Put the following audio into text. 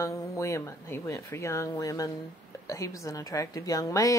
women. He went for young women. He was an attractive young man.